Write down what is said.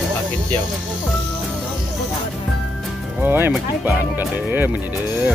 ผักเห็ดเจียว โอ้ย มากินปลานำกันเด้อ มื้อนี้เด้